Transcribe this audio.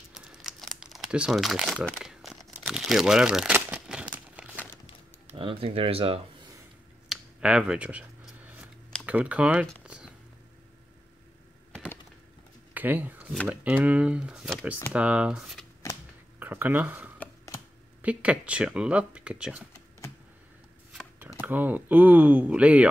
This one is just like, you get whatever. I don't think there is a average or code card. Okay, Litten, Larvesta, Croconaw, Pikachu. I love Pikachu. Torkoal. Ooh, Leo.